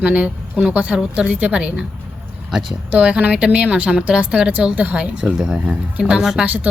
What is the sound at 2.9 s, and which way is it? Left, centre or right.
A woman's voice, centre.